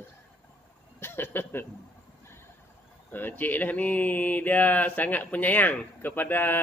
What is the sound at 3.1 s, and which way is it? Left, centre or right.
Mantra, left.